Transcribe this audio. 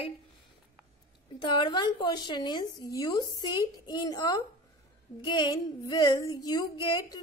Third one question is, you sit in a gain, will you get